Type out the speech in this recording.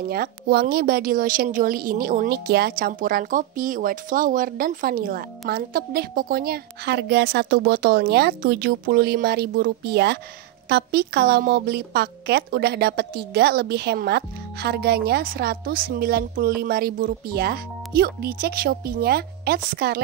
Wangi body lotion Jolie ini unik ya, campuran kopi, white flower, dan vanilla. Mantep deh pokoknya. Harga satu botolnya Rp75.000. Tapi kalau mau beli paket udah dapet 3 lebih hemat, harganya Rp195.000. Yuk dicek Shopee-nya.